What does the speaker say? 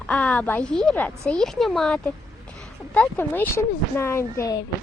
А Багіра — це їхня мати. А тато ми ще не знаємо, де він.